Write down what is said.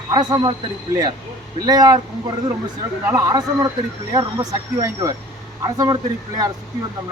அரச மரத்தடி பிள்ளையார். பிள்ளையார் கும்பிட்றது ரொம்ப சிறப்புனாலும் அரச மரத்தடி பிள்ளையார் ரொம்ப சக்தி வாய்ந்தவர். அரச மரத்தடி பிள்ளையார் சுற்றி வந்தோம்னா.